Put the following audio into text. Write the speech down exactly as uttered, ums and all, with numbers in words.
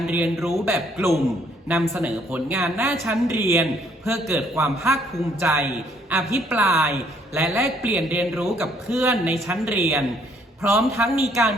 เรียนรู้แบบกลุ่มนำเสนอผลงานหน้าชั้นเรียน เพื่อเกิดความภาคภูมิใจ อภิปราย และแลกเปลี่ยนเรียนรู้กับเพื่อนในชั้นเรียน พร้อมทั้งมีการ